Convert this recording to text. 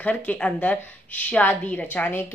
घर के अंदर शादी रचाने के।